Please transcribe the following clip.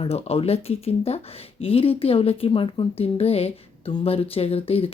ಮಾಡೋ ಅವಲಕ್ಕಿಗಿಂತ ಈ ರೀತಿ ಅವಲಕ್ಕಿ ಮಾಡ್ಕೊಂಡು ತಿಂದರೆ ತುಂಬ ರುಚಿಯಾಗಿರುತ್ತೆ. ಇದಕ್ಕೆ.